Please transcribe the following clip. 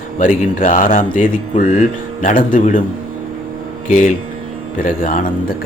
வருகின்ற 6ஆம் தேதிக்குள் நடந்துவிடும். கேள், பிறகு ஆனந்த.